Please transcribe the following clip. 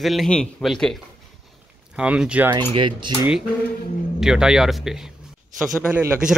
नहीं बल्कि हम जाएंगे जी टोयोटा यारिस पे। सबसे पहले लगेज।